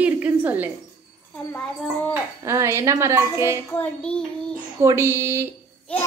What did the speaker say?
இருக்குன்னு சொல்லு. மரம். என்ன மரம் இருக்கு? கொடி. கொடி.